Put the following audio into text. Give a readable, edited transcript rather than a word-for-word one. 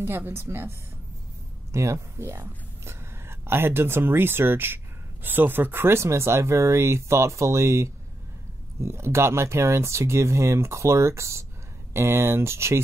Kevin Smith. Yeah. Yeah. I had done some research, so for Christmas, I very thoughtfully got my parents to give him Clerks and